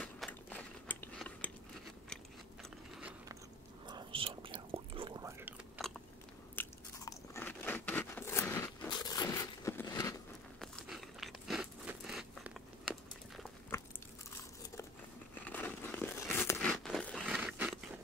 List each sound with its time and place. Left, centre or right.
0.0 s biting: centre
3.0 s biting: centre
3.8 s whispering: centre
6.5 s biting: centre
10.6 s a sound: centre
15.4 s a sound: centre